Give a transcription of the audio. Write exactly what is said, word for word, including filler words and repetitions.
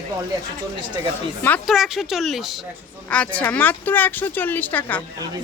Only একশো চল্লিশ টাকা পিস। মাত্র একশো চল্লিশ। আচ্ছা, মাত্র একশো চল্লিশ টাকা।